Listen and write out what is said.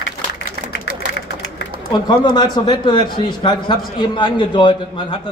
Und kommen wir mal zur Wettbewerbsfähigkeit. Ich habe es eben angedeutet, man hat